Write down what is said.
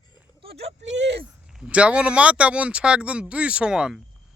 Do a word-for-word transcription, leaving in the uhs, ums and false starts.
Tojo please. যেমন মা তেমন ছা, একদম দুই সমান।